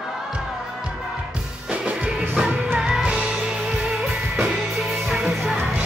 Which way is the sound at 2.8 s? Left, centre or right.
Centre.